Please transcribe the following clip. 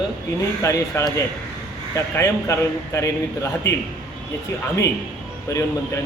तिन्ही कार्यशाळा ज्या आहेत त्या कायम कार्यान्वित राहतील याची आम्ही परिवहन मंत्र्यांनी.